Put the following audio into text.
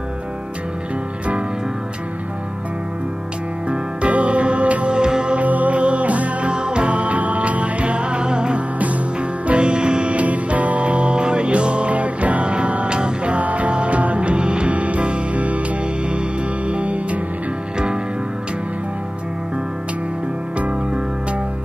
Oh, how are ya? Plead for your company.